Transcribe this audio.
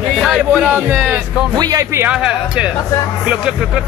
Här är våran VIP, här, ser du. Kluck, kluck, kluck, kluck.